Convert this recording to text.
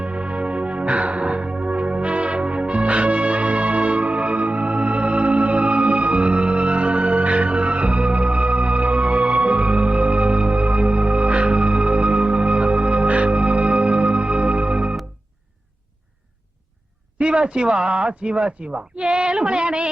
Siva Siva Siva Siva. ஏழுமலையானே.